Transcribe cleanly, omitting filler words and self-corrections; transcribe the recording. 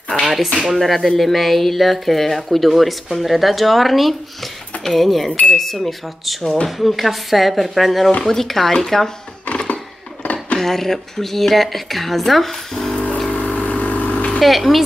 A rispondere a delle mail a cui dovevo rispondere da giorni. E niente, adesso mi faccio un caffè per prendere un po' di carica per pulire casa. E mi